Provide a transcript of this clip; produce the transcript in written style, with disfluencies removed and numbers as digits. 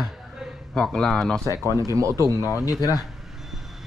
Hoặc là nó sẽ có những cái mẫu tùng nó như thế này.